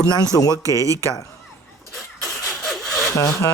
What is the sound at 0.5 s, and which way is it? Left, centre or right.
Speech, right.